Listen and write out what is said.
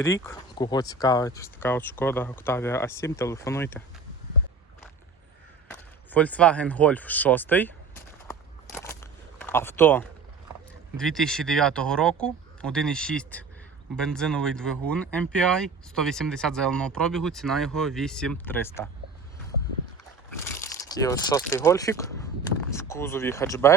Рік. Кого цікавить ось така от Шкода Octavia A7, телефонуйте. Volkswagen Golf 6. Авто 2009 року, 1,6 бензиновий двигун MPI, 180 заявленого пробігу, ціна його 8300. Такий ось шостий гольфік в кузові хетчбек.